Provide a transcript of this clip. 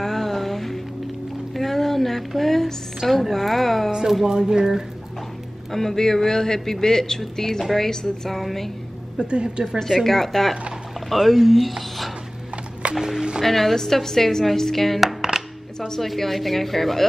Wow. I got a little necklace. Oh wow. So while you're... I'm going to be a real hippie bitch with these bracelets on me. But they have different... Check out that ice. I know, this stuff saves my skin. It's also the only thing I care about.